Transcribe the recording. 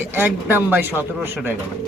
একদম ভাই 1700 টাকা ভাই।